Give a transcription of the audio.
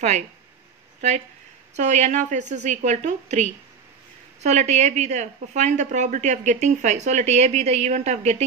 5, right? So n of S is equal to 3. So let A be the, find the probability of getting 5. So let A be the event of getting.